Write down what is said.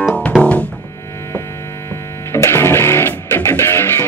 (no speech)